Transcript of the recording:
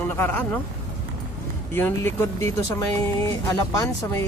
Nakaraan, no? Yung likod dito sa may Alapan, sa may